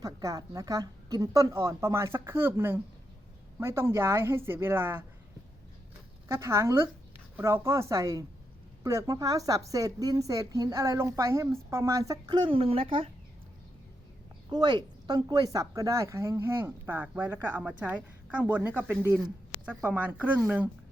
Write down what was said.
ผักกาดนะคะ กินต้นอ่อนประมาณสักคืบหนึ่ง ไม่ต้องย้ายให้เสียเวลา กระถางลึกเราก็ใส่เปลือกมะพร้าวสับเศษดินเศษหินอะไรลงไปให้มันประมาณสักครึ่งหนึ่งนะคะ กล้วยต้นกล้วยสับก็ได้ค่ะแห้งๆตากไว้แล้วก็เอามาใช้ข้างบนนี่ก็เป็นดินสักประมาณครึ่งหนึ่ง